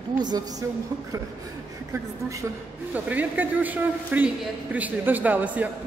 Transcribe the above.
Пузо все мокрое, как с душа. Что, привет, Катюша. Привет. Пришли, дождалась я.